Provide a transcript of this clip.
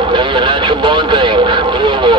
Do your natural born thing. Be a wolf.